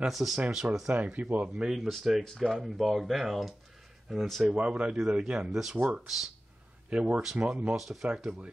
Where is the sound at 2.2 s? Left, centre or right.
Centre.